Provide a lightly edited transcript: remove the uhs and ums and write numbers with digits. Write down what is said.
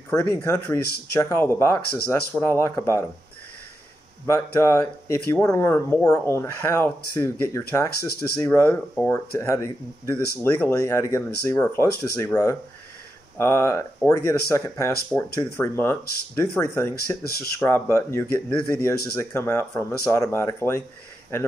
Caribbean countries check all the boxes. That's what I like about them. But if you want to learn more on how to get your taxes to zero, or how to do this legally, how to get them to zero or close to zero, or to get a second passport in 2 to 3 months, do three things. Hit the subscribe button. You'll get new videos as they come out from us automatically. And